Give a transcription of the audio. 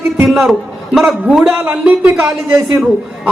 తిన్నారు. మన గూడాలన్నింటినీ ఖాళీ చేసిండ్రు.